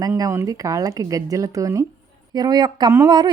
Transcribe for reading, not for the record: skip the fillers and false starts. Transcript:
అందంగా ఉంది కాళ్ళకి గజ్జెలతోని. 21 అమ్మవారు.